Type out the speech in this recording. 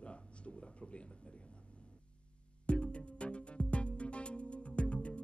Stora problemet med det hela.